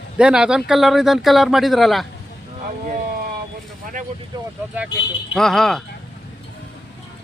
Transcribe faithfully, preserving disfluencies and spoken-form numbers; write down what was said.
ಇದೇನು ಅದೊಂದು ಕಲರ್ ಇದೊಂದು ಕಲರ್ ಮಾಡಿದ್ರಲ್ಲ? ಅವು ಒಂದು ಮನೆ ಕೊಟ್ಟಿದ್ದು, ಒಂದು ದೊಡ್ಡ ಹಾಕಿದ್ದು. ಹಾಂ ಹಾಂ.